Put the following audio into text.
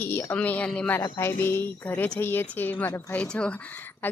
અમે અને મારા ભાઈ બે ઘરે જઈએ છીએ. મારા ભાઈ જો.